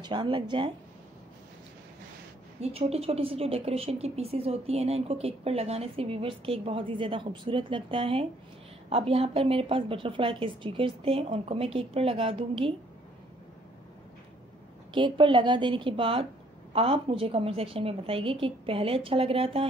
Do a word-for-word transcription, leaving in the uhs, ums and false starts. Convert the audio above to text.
चांद लग जाए। ये छोटी छोटी सी जो डेकोरेशन की पीसेस होती है ना, इनको केक पर लगाने से व्यूअर्स केक बहुत ही ज़्यादा खूबसूरत लगता है। अब यहाँ पर मेरे पास बटरफ्लाई के स्टिकर्स थे, उनको मैं केक पर लगा दूँगी। केक पर लगा देने के बाद आप मुझे कमेंट सेक्शन में बताइए केक पहले अच्छा लग रहा था।